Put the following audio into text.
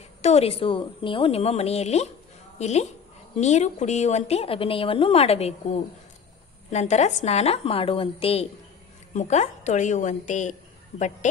ತೋರಿಸು. ನೀವು ನಿಮ್ಮ ಮನೆಯಲ್ಲಿ ಇಲ್ಲಿ ನೀರು ಕುಡಿಯುವಂತೆ ಅಭಿನಯವನ್ನು ಮಾಡಬೇಕು. ನಂತರ ಸ್ನಾನ ಮಾಡುವಂತೆ, ಮುಖ ತೊಳೆಯುವಂತೆ, ಬಟ್ಟೆ.